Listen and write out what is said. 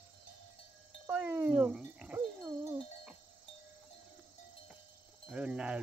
Ôi. Ôi.